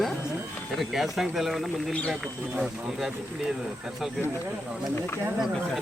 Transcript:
సరే, క్యాష్ సంగతి ఎలా ఉన్నా ముందు ఇల్లు రాపించి, ఇల్లు రాపించి మీరు పర్సనల్ కేర్ తీసుకుంటాం.